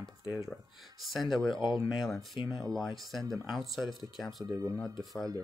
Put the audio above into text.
Of the Israel. Send away all male and female alike. Send them outside of the camp so they will not defile their